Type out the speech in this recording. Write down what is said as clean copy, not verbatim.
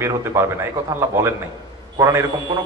বের হতে পারবে না, এই কথা আল্লাহ বলেন নাই। কোরআনে এরকম কোনো